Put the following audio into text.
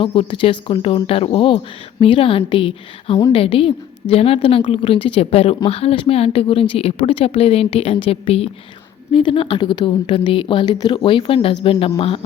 గుర్తు చేసుకుంటూ ఉంటారు. ఓ మీరా ఆంటీ? అవును డాడీ, జనార్దన్ అంకుల్ గురించి చెప్పారు, మహాలక్ష్మి ఆంటీ గురించి ఎప్పుడు చెప్పలేదేంటి అని చెప్పి మిథున అడుగుతూ ఉంటుంది. వాళ్ళిద్దరూ wife and husband అమ్మా.